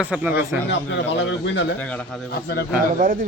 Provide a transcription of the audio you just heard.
আপনার কাছে। আপনারা ভালো করে গুইনালে আপনারা।